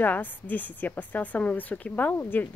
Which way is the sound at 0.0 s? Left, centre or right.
Left.